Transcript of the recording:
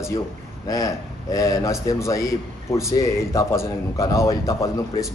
Brasil, né? Nós temos aí, por ser ele tá fazendo no canal, ele tá fazendo um preço.